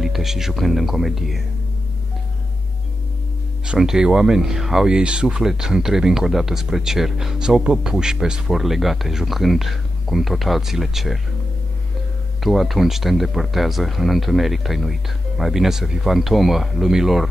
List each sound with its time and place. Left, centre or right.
0.0 s speech: centre
3.6 s speech: centre
4.8 s speech: centre
5.4 s speech: centre
12.4 s speech: centre